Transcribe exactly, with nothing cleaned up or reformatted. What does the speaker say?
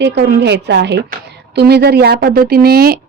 ते करून घ्यायचं आहे. तुम्ही जर या पद्धतीने.